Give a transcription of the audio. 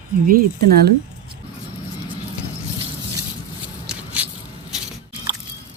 ఇవి విత్తనాలు.